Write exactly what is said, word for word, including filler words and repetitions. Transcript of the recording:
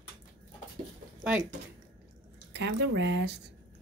Like, Can I have the rest?